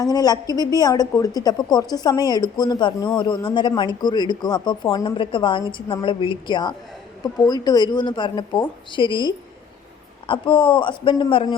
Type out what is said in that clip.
അങ്ങനെ lucky baby അവിടെ കൊടുത്തിട്ട് അപ്പോൾ കുറച്ച് സമയം എടുക്കുമെന്ന് പറഞ്ഞു. ഒരു 1.5 മണിക്കൂർ എടുക്കും. അപ്പോൾ ഫോൺ നമ്പറൊക്കെ വാങ്ങിച്ച് നമ്മളെ വിളിക്കുക. അപ്പോൾ പോയിട്ട് വരുമെന്ന് പറഞ്ഞപ്പോൾ ശരി. അപ്പോൾ ഹസ്ബൻഡും പറഞ്ഞു.